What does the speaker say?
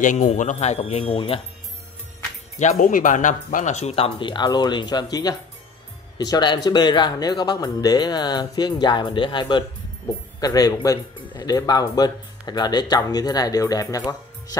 Dây nguồn của nó hai cọng dây nguồn nha. Giá 43 năm, bác nào sưu tầm thì alo liền cho em Chiến nhá. Thì sau đây em sẽ bê ra, nếu các bác mình để phía dài mình để hai bên, một cái rề một bên, để ba một bên, hoặc là để trồng như thế này đều đẹp nha các bác.